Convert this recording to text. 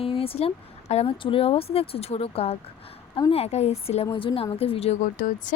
নিয়েছিলাম। আর আমার চুলের অবস্থা দেখছো, ঝোড়ো কাক। আমি না একাই এসেছিলাম, ওই জন্য আমাকে ভিডিও করতে হচ্ছে।